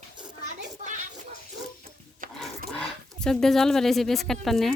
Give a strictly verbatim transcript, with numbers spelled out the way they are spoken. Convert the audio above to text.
চোখ দিয়ে জল বেরিয়েছে বেশ কাটপানে।